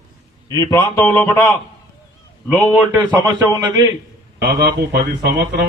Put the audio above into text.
ఈ ప్రాంతం లోపల లో వోల్టేజ్ సమస్య ఉన్నది. దాదాపు 10 సంవత్సరం.